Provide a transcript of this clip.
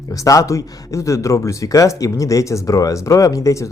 статуй. І тут я роблю свій квест, і мені дається зброя. Зброя мені дається.